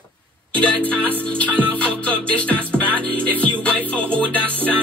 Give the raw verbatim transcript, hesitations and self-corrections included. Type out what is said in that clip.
That task, tryna fuck a bitch that's bad. If you wife a hoe, that's sad.